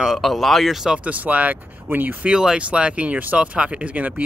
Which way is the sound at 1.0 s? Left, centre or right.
Right.